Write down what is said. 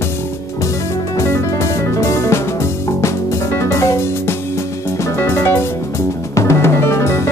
(no speech)